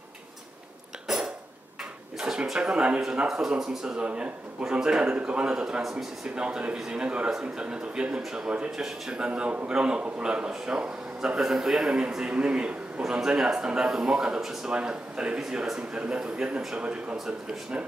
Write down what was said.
Jesteśmy przekonani, że w nadchodzącym sezonie urządzenia dedykowane do transmisji sygnału telewizyjnego oraz internetu w jednym przewodzie cieszyć się będą ogromną popularnością. Zaprezentujemy m.in. urządzenia standardu MOCA do przesyłania telewizji oraz internetu w jednym przewodzie koncentrycznym.